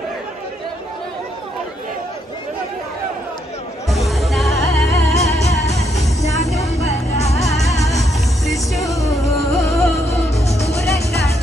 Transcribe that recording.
ഞാനും വരാ തൃശ്ശൂർ.